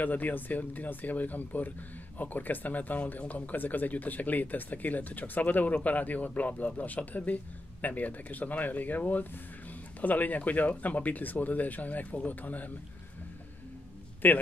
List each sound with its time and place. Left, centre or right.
0.0 s speech: left
14.2 s speech: left